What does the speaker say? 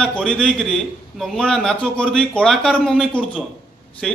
କରିଦେଇକିରି ନଙ୍ଗଳା ନାଚ କରିଦେଇ କଳାକାର ମନେ କରୁଛନ୍।